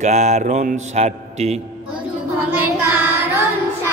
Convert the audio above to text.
কারণ 7টি। ওযু ভঙ্গের কারণ।